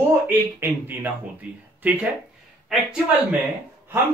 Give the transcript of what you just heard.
वो एक एंटीना होती है, ठीक है। एक्चुअल में हम